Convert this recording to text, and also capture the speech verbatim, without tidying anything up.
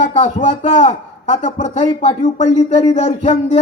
कासवाचा आता प्रथाई पाठीव पडली तरी दर्शन दे.